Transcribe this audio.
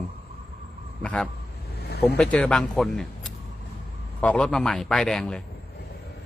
นะครับ ผมไปเจอบางคนเนี่ย ออกรถมาใหม่ป้ายแดงเลย